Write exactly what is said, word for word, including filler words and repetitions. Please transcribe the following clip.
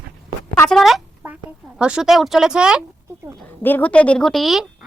পাছে ধরে, হস্যুতে উঠ চলেছে, দীর্ঘতে দীর্ঘটি।